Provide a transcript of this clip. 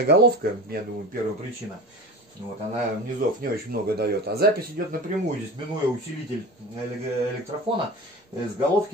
Головка, я думаю, первая причина. Вот, она низов не очень много дает. А запись идет напрямую здесь, минуя усилитель электрофона, с головки.